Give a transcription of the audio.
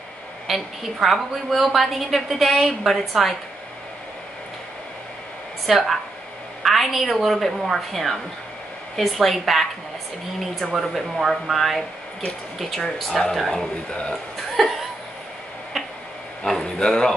And he probably will by the end of the day, but it's like, so I need a little bit more of him, his laid backness, and he needs a little bit more of my get your stuff done. I don't need that. I don't need that at all.